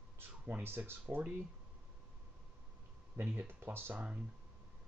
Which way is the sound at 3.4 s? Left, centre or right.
Right.